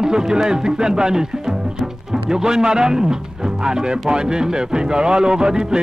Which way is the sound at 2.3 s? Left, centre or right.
Right.